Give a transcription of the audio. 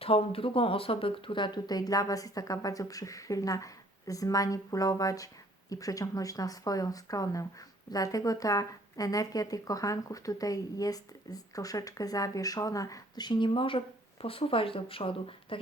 Tą drugą osobę, która tutaj dla Was jest taka bardzo przychylna, zmanipulować i przeciągnąć na swoją stronę. Dlatego ta energia tych kochanków tutaj jest troszeczkę zawieszona, to się nie może posuwać do przodu. Tak.